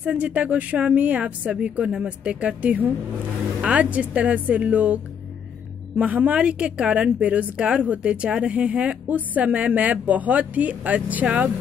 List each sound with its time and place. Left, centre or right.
0.0 s a woman's voice: right
6.4 s speech: right